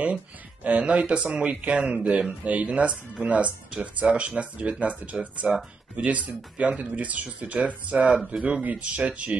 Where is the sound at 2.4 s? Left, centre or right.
Right.